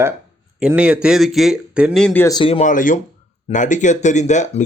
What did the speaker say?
இன்னைய தேதிக்கு தென்னிந்திய சினிமாலையும் நடிக்க தெரிந்த.